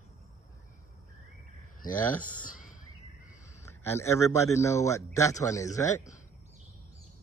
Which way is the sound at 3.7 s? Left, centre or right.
Centre.